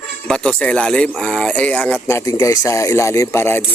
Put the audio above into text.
Bato sa ilalim. Ay angat natin guys sa ilalim para di